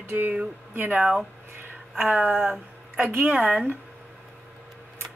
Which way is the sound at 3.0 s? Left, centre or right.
Right.